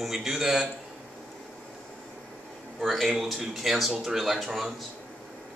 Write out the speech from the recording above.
When we do that, we're able to cancel 3 electrons.